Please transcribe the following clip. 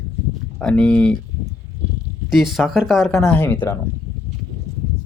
आणि ती साखर कारखाना आहे मित्रांनो.